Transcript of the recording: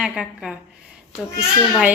হ্যাঁ কাকা, তো কিছু ভাই।